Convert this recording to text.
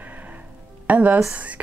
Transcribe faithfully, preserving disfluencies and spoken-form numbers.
And thus,